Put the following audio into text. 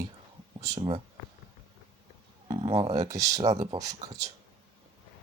Musimy może jakieś ślady poszukać.